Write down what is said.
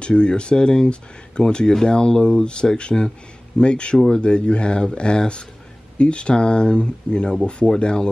To your settings, go into your download section, make sure that you have asked each time, before downloading.